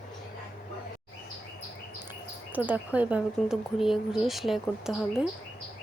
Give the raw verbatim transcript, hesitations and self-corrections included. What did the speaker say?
তো দেখো, এভাবে কিন্তু ঘুরিয়ে ঘুরিয়ে সেলাই করতে হবে।